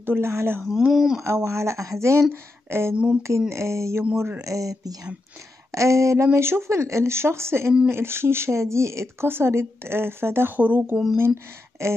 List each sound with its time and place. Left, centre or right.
0.0 s speech: right
0.9 s speech: centre
1.2 s speech: right
11.8 s speech: right